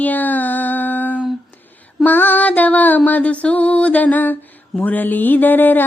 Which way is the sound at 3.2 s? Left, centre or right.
Left.